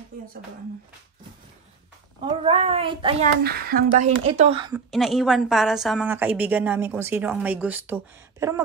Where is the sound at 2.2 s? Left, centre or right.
Centre.